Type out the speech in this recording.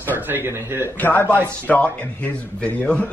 Start taking a hit. Can I buy stock in his video?